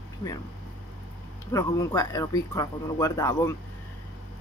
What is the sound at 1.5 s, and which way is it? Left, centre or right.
Speech, centre.